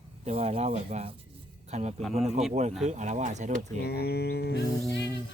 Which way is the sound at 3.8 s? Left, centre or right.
Left.